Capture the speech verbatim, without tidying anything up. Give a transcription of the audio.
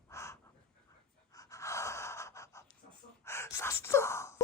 쌌어.